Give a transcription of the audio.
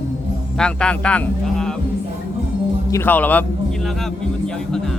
ตั้งตั้งตั้ง ครับ กินข้าวแล้วครับ กินแล้วครับ กินก๋วยเตี๋ยวอยู่ข้างหน้า